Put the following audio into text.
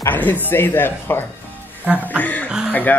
I didn't say that part. I got.